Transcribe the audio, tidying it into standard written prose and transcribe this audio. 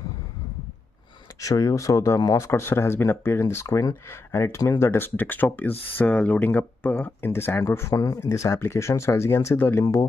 Show you. So the mouse cursor has been appeared in the screen, and it means the desktop is loading up in this Android phone in this application. So as you can see, the Limbo.